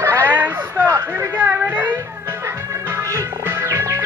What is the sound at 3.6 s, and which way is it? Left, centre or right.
Music, right.